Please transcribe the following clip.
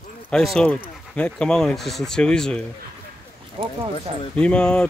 Ajde slobodno. Neka malo nek se socijalizuje. Koliko on sad? Ima.